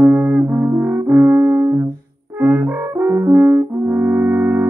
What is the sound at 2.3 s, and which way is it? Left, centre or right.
French horn, right.